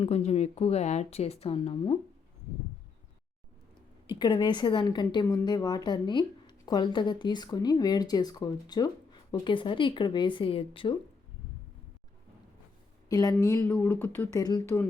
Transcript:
కొంచెం ఎక్కువగా యాడ్ చేస్తూ ఉన్నాము. ఇక్కడ వేసేదానికంటే ముందే వాటర్ని కొలతగా తీసుకొని వేడి చేసుకోవచ్చు. ఒకేసారి ఇక్కడ వేసేయచ్చు. ఇలా నీళ్ళు ఉడుకుతూ తెరులుతూ.